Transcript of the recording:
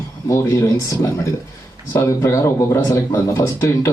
ಮೂರು heroines plan ಮಾಡಿದೆ. So ಅದ್ರ ಪ್ರಕಾರ ಒಬ್ಬೊಬ್ಬರ ಸೆಲೆಕ್ಟ್ ಮಾಡಿದೆ. First interest.